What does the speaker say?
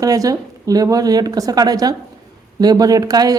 करायचं? Labour rate कसं काढायचा? लेबर रेट काय?